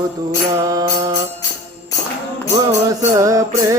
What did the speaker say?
तुला भवस.